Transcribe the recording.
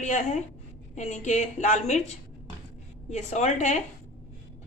लिया है, यानी कि लाल मिर्च, ये सॉल्ट है।